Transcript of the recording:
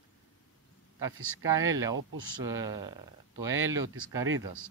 Τα φυσικά έλαια όπως το έλαιο της καρύδας.